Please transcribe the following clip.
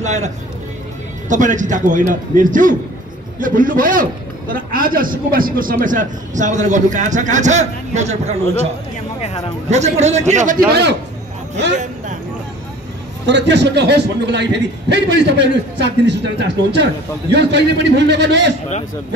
लगाएर तपाईँलाई जिताएको होइन मेयरज्यू, यो भुल्नुभयो। तर आज सुकुम्बासीको समस्या समाधान गर्नु कहाँ छ, कहाँ छ? डोजर पठाउनुहुन्छ। डोजर पठाउँदा के गति भयो? तर त्यसो नहोस् भन्नुको लागि फेरि पनि तपाईँहरू साथ दिने सूचना चाख्नुहुन्छ। यो कहिले पनि भुल नगर्नुहोस्।